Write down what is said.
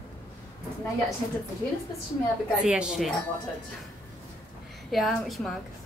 Naja, ich hätte jetzt ein kleines bisschen mehr Begeisterung erwartet. Ja, ich mag.